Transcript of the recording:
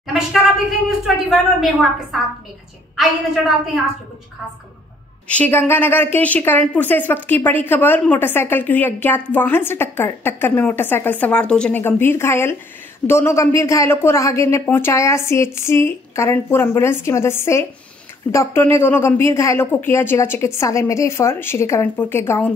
नमस्कार, आप देख रहे हैं न्यूज़ 21 और मैं हूं आपके साथ मेघा जैन। आइए नजर डालते हैं आज के कुछ खास खबरों पर। श्री गंगानगर के श्री करणपुर से इस वक्त की बड़ी खबर। मोटरसाइकिल की हुई अज्ञात वाहन से टक्कर। टक्कर में मोटरसाइकिल सवार दो जने गंभीर घायल। दोनों गंभीर घायलों को राहगीर ने पहुंचाया सीएचसी करणपुर एम्बुलेंस की मदद से। डॉक्टर ने दोनों गंभीर घायलों को किया जिला चिकित्सालय में रेफर। श्री करणपुर के गांव।